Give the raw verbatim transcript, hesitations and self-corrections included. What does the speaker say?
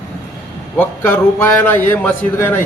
ఒక్క రూపాయన ఏ మసీదుకైనా.